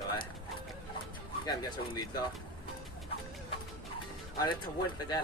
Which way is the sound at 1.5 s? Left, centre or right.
Centre.